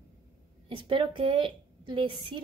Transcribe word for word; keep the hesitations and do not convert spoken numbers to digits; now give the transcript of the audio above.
Espero que les sirva.